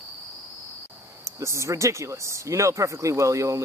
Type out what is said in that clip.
This is ridiculous. You know perfectly well you only